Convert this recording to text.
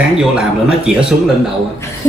Sáng vô làm rồi nó chĩa súng lên đầu.